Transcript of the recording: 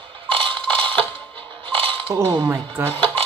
Oh my god.